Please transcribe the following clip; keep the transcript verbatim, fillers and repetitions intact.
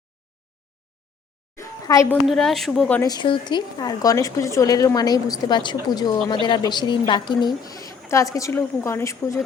High বন্ধুরা, শুভ গণেশ চতুর্থী। আর গণেশ পুজো চলে এলো মানেই বুঝতে পারছো পুজো আমাদের আর বেশি দিন বাকি নেই। তো আজকে ছিল গণেশ পুজো।